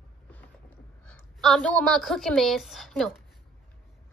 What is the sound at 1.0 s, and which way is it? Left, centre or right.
A woman's voice, centre.